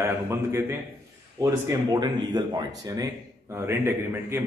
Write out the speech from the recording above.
अनुबंध कहते हैं, और इसके important legal points यानी रेंट एग्रीमेंट के।